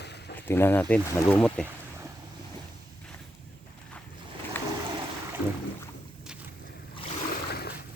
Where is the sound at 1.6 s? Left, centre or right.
Centre.